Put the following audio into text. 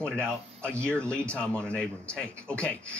Pointed out a year lead time on an Abrams tank. Okay.